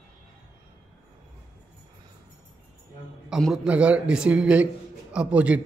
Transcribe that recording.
Amrutnagar DCB bank opposite.